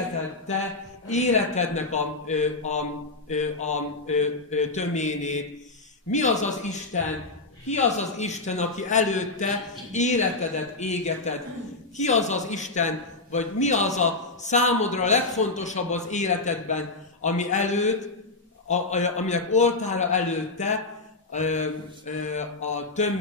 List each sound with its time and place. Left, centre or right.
1.0 s a man's voice: centre